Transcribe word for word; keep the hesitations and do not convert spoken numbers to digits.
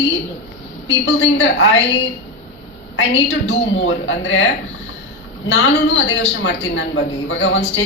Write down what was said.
People think that I I need to do more. ಅಂದರೆ ನಾನು ಅದೇ ಯೋಚನೆ ಮಾಡ್ತೀನಿ ನನ್ನ ಬಗ್ಗೆ. ಇವಾಗ ಒಂದು ಸ್ಟೇಜ್.